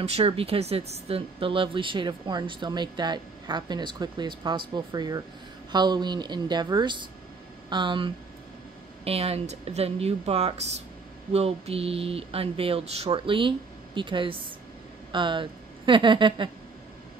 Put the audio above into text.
I'm sure because it's the lovely shade of orange, they'll make that happen as quickly as possible for your Halloween endeavors. And the new box will be unveiled shortly because